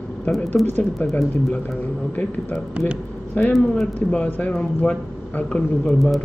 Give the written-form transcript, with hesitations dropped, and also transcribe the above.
Dan itu bisa kita ganti belakangan. Oke, kita pilih saya mengerti bahwa saya membuat akun Google baru.